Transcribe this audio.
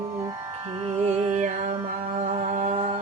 দুঃখে আমার।